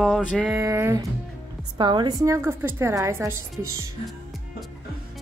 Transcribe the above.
Боже! Спала ли си някога в пещера? Ай, сега ще спиш.